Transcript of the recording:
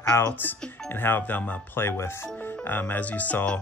out and have them play with. As you saw,